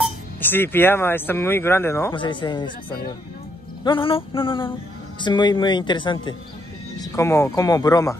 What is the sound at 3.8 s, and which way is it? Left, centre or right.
Speech, centre.